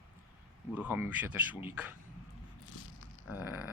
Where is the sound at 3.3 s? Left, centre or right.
Centre.